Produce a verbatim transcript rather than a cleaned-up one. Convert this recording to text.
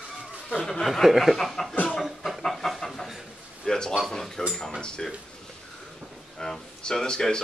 Yeah, it's a lot of fun with code comments too. Um, so in this case,